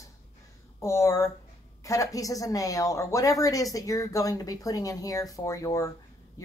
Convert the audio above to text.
or cut up pieces of nail or whatever it is that you're going to be putting in here for your